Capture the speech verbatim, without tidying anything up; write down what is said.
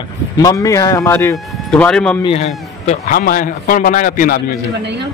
Mummy है हमारी, तुम्हारी मम्मी है, तो हम हैं, कौन बनाएगा तीन आदमी से?